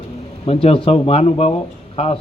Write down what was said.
મંચસ્થ સૌ મહાનુભાવો, ખાસ.